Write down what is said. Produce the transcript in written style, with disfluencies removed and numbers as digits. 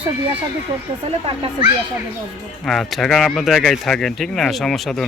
বিয়া শাদী করতে চাইলে তার কাছে বিয়া শাদী বসবো। আচ্ছা, কারণ আপনি তো একাই থাকেন, ঠিক না? সমস্যা তো।